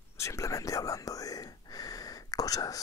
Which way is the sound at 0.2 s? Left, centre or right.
Left.